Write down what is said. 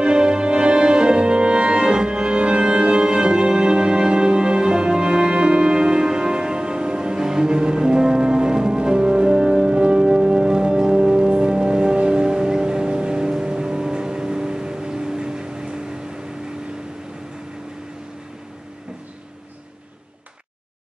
(no speech)